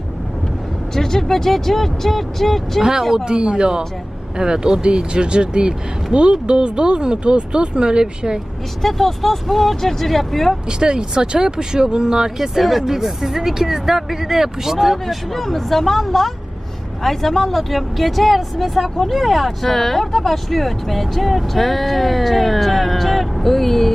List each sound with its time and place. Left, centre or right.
0.9 s speech: centre
2.8 s speech: centre
3.2 s speech: right
8.8 s speech: centre
10.7 s speech: centre
12.4 s speech: centre
15.0 s speech: centre